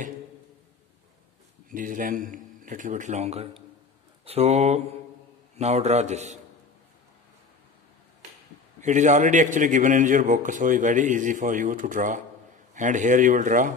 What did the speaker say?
This line little bit longer. So now draw this. It is already actually given in your book, so it's very easy for you to draw. And here you will draw.